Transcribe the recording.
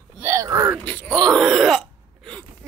That hurts.